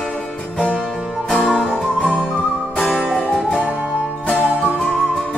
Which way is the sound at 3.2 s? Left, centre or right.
Left.